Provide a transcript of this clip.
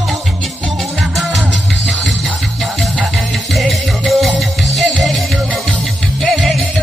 (no speech)